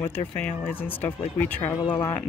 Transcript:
With their families and stuff. Like we travel a lot.